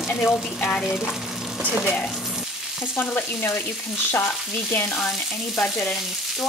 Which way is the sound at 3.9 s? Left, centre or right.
Left.